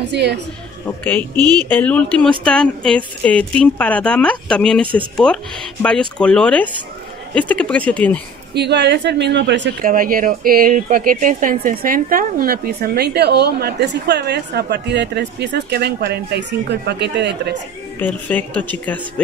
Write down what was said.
Así es. Ok, y el último stand es Team para Dama, también es Sport, varios colores. ¿Este qué precio tiene? Igual es el mismo precio que caballero. El paquete está en 60, una pieza en 20 o martes y jueves a partir de 3 piezas queda en 45 el paquete de 3. Perfecto, chicas.